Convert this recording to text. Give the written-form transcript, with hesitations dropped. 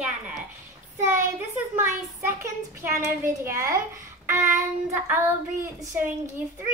Piano. So this is my second piano video and I'll be showing you three.